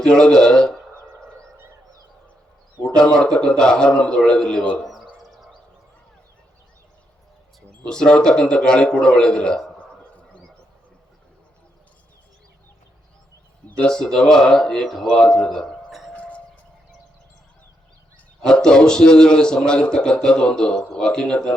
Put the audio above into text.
ಒಳಗ ಊಟ ಮಾಡ್ತಕ್ಕಂಥ ಆಹಾರ ನಮ್ದು ಒಳ್ಳೇದಿಲ್ಲ. ಇವಾಗ ಉಸಿರಾಡ್ತಕ್ಕಂಥ ಗಾಳಿ ಕೂಡ ಒಳ್ಳೇದಿಲ್ಲ. 10 ದವಾ ಏಕ್ ಹವಾ ಅಂತ ಹೇಳ್ತಾರೆ. 10 ಔಷಧಿಗಳಿಗೆ ಸಮನಾಗಿರ್ತಕ್ಕಂಥದ್ದು ಒಂದು ವಾಕಿಂಗ್ ಅಂತ.